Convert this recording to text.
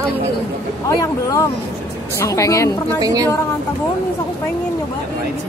Oh, yang belum. Aku Yang pengen, belum pernah jadi orang antagonis, aku pengen nyobain.